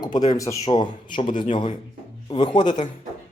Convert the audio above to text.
Подивимося, що буде з нього виходити.